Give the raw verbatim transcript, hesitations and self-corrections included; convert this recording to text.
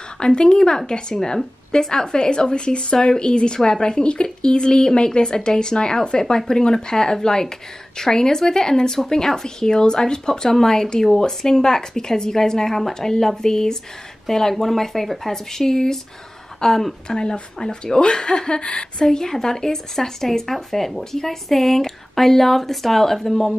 I'm thinking about getting them. This outfit is obviously so easy to wear, but I think you could easily make this a day to night outfit by putting on a pair of like trainers with it and then swapping out for heels. I've just popped on my Dior slingbacks because you guys know how much I love these. They're like one of my favorite pairs of shoes. Um, and I love, I love Dior. So yeah, that is Saturday's outfit. What do you guys think? I love the style of the mom